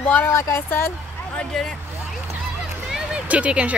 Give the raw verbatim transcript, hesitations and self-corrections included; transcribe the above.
Water, like I said? I didn't. T T can share.